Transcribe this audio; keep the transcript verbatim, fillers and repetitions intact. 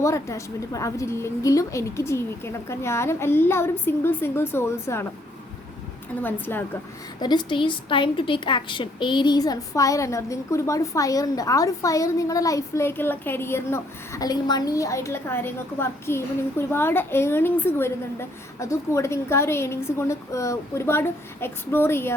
Attachment. അവരില്ലെങ്കിലും എനിക്ക് ജീവിക്കണം, കാരണം ഞാനും എല്ലാവരും single single souls ആണ് എന്ന് മനസ്സിലാക്കുക. That is takes time to take action. Aries ആണ്, ഫയർ എനർജി. നിങ്ങൾക്ക് ഒരുപാട് ഫയർ ഉണ്ട്. ആ ഒരു ഫയർ നിങ്ങളുടെ ലൈഫിലേക്കുള്ള കരിയറിനോ അല്ലെങ്കിൽ മണി ആയിട്ടുള്ള കാര്യങ്ങൾക്ക് വർക്ക് ചെയ്യുമ്പോൾ നിങ്ങൾക്ക് ഒരുപാട് ഏണിങ്സ് വരുന്നുണ്ട്. അതുകൂടെ നിങ്ങൾക്ക് ആ ഒരു ഏണിങ്സ് കൊണ്ട് ഒരുപാട് എക്സ്പ്ലോർ ചെയ്യാം.